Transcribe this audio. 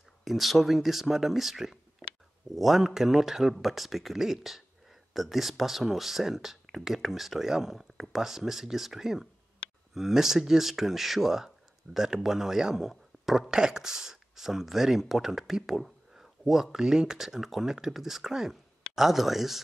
in solving this murder mystery. One cannot help but speculate that this person was sent to get to Mr. Oyamo to pass messages to him. Messages to ensure that Bwana Oyamo protects some very important people who are linked and connected to this crime. Otherwise,